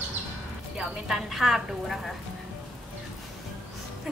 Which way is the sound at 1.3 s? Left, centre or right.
Centre.